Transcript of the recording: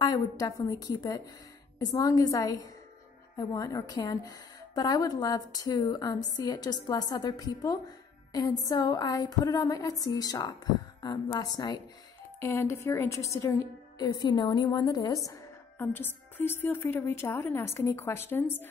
I would definitely keep it as long as I want or can. But I would love to see it just bless other people. And so I put it on my Etsy shop last night. And if you're interested or if you know anyone that is, just please feel free to reach out and ask any questions.